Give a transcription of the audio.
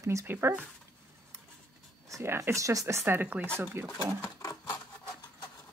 Paper. So yeah, it's just aesthetically so beautiful.